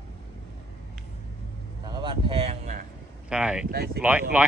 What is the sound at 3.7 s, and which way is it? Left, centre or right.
Speech, right.